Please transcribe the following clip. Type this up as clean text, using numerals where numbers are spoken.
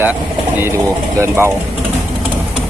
นี่ดูเดินเบา